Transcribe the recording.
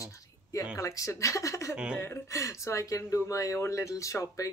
Yeah, collection there, so I can do my own little shopping.